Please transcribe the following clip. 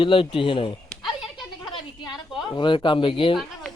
Light নাই। ওরে কাম begin.